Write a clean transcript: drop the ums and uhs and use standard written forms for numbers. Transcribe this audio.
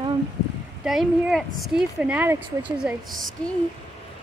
I'm here at Ski Fanatics, which is a ski.